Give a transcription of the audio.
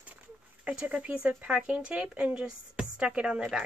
I took a piece of packing tape and just stuck it on the back.